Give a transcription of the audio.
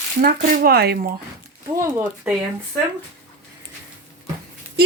Накриваємо полотенцем.